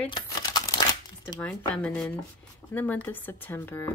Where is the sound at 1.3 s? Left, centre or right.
Centre.